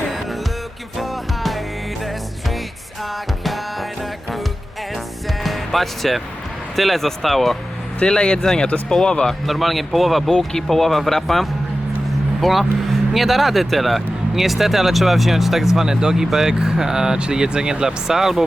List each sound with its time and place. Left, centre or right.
0.9 s music: centre
5.4 s music: centre
6.7 s speech: centre
8.0 s speech: left
9.5 s speech: centre